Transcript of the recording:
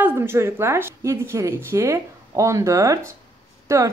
Yazdım çocuklar. 7 kere 2 14, 4.